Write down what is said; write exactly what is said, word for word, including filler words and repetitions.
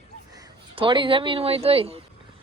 થોડી જમીન હોય તોય.